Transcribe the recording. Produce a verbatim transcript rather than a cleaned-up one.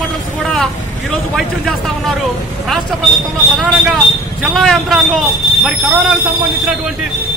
కూడా ఈ రోజు వైద్యం చేస్తా ఉన్నారు. రాష్ట్ర ప్రభుత్వంలో ప్రధానంగా జిల్లా యంత్రాంగం మరి కరోనాకు సంబంధించినటువంటి